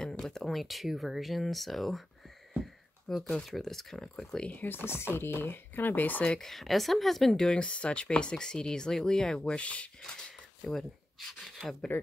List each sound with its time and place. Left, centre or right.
0.0 s a sound: centre
0.5 s speech: centre
2.6 s a sound: centre
3.4 s speech: centre
4.6 s speech: left
6.4 s speech: centre
7.4 s speech: left
9.6 s speech: left
10.7 s speech: centre